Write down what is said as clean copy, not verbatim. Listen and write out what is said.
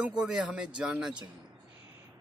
को भी हमें जानना चाहिए।